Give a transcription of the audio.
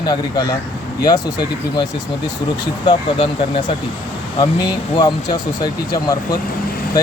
नागरिकाला या सोसायटी प्रिमायसेसमध्ये सुरक्षितता प्रदान करण्यासाठी आम्ही व आमच्या सोसायटीच्या मार्फत.